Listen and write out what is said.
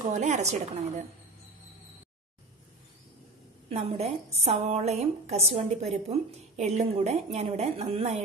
പോലെ അരച്ചെടുക്കണം. ഇത് നമ്മുടെ സവോളയും കശുവണ്ടി പരിപ്പും എള്ളും കൂടെ ഞാനിവിടെ നന്നായി.